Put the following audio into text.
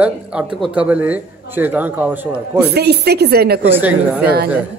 Artık o tabelayı Şeytanın Kahvesi olarak koyduk. İstek üzerine koydunuz İstek üzerine, yani. Evet.